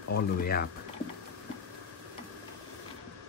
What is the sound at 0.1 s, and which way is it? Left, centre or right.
Speech, centre.